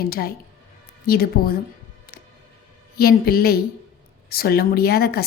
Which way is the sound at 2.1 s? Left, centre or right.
Left.